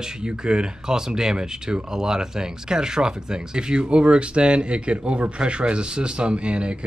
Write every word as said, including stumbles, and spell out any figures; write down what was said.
You could cause some damage to a lot of things, catastrophic things. If you overextend, it could overpressurize the system and it could